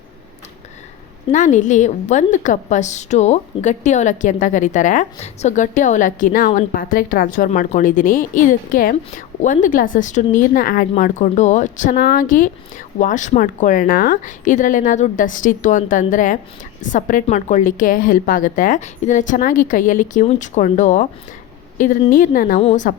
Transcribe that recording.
ನಾನಿಲ್ಲಿ 1 ಕಪ್ಪಷ್ಟು ಗಟ್ಟಿ ಅವಲಕ್ಕಿ ಅಂತ ಕರೀತಾರೆ. ಸೊ ಗಟ್ಟಿ ಅವಲಕ್ಕಿನ ಒಂದು ಪಾತ್ರೆಗೆ ಟ್ರಾನ್ಸ್ಫರ್ ಮಾಡ್ಕೊಂಡಿದ್ದೀನಿ. ಇದಕ್ಕೆ 1 ಗ್ಲಾಸಷ್ಟು ನೀರನ್ನ ಆ್ಯಡ್ ಮಾಡಿಕೊಂಡು ಚೆನ್ನಾಗಿ ವಾಶ್ ಮಾಡ್ಕೊಳ್ಳೋಣ. ಇದರಲ್ಲೇನಾದರೂ ಡಸ್ಟ್ ಇತ್ತು ಅಂತಂದರೆ ಸಪ್ರೇಟ್ ಮಾಡ್ಕೊಳ್ಳಿಕ್ಕೆ ಹೆಲ್ಪ್ ಆಗುತ್ತೆ. ಇದನ್ನು ಚೆನ್ನಾಗಿ ಕೈಯಲ್ಲಿ ಕಿವುಂಚ್ಕೊಂಡು ಇದ್ರ ನೀರನ್ನ ನಾವು.